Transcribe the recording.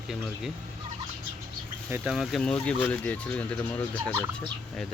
মুরগি, এটা আমাকে মুরগি বলে দিয়েছিল, কিন্তু এটা মোরগ দেখা যাচ্ছে। এই।